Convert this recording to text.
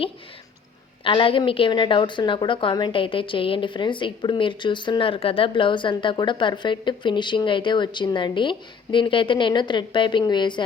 అలాగే మీకు ఏమైనా డౌట్స్ ఉన్నా కూడా కామెంట్ అయితే చేయండి ఫ్రెండ్స్. ఇప్పుడు మీరు చూస్తున్నారు కదా, బ్లౌజ్ అంతా కూడా పర్ఫెక్ట్ ఫినిషింగ్ అయితే వచ్చిందండి. దీనికైతే నేను థ్రెడ్ పైపింగ్ వేసాను.